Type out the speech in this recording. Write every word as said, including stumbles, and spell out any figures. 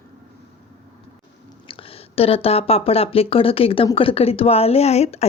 तर आता पापड आपले कडक एकदम कडकडीत वाळले आहेत.